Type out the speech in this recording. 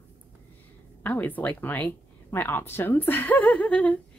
I always like my options.